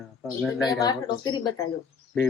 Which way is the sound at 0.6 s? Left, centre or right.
Centre.